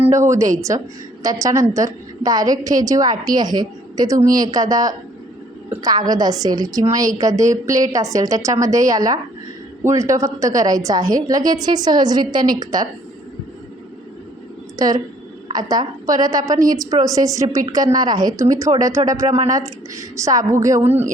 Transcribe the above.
थंड होऊ द्यायचं. त्याच्यानंतर डायरेक्ट हे जी वाटी आहे ते तुम्ही एखादा कागद असेल किंवा एखादे प्लेट असेल त्याच्यामध्ये याला उलटं फक्त करायचं आहे. लगेच हे सहजरित्या निघतात. तर आता परत आपण हीच प्रोसेस रिपीट करणार आहे. तुम्ही थोड्या थोड्या प्रमाणात साबू घेऊन.